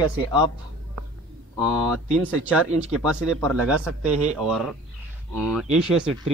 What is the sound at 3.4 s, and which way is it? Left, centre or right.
Speech, right.